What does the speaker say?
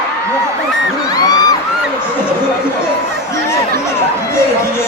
그때.